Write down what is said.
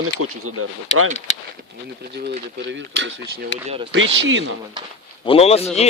Не хочу задержувати, правильно? Ви не пред'явили для перевірки посвідчення водія, реєстраційні Причина. документи. Воно у нас є.